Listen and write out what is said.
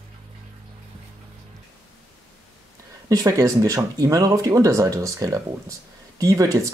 Nicht vergessen, wir schauen immer noch auf die Unterseite des Kellerbodens. Die wird jetzt